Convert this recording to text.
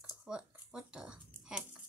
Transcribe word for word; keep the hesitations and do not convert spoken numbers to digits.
What, what the heck?